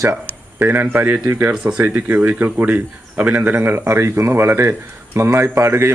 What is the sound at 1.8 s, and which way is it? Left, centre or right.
A man's voice, right.